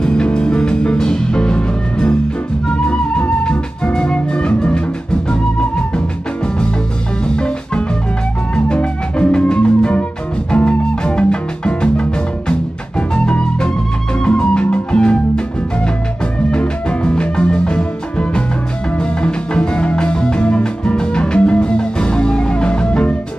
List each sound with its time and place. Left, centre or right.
0.0 s music: left